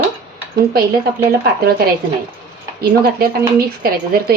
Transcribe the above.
म्हणून पहिलंच आपल्याला पातळ करायचं नाही. इनो घातल्यावर चांगलं मिक्स करायचं. जर तो.